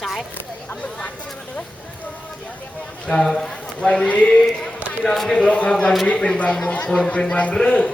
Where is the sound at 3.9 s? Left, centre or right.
Left.